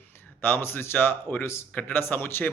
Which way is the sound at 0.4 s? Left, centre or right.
Left.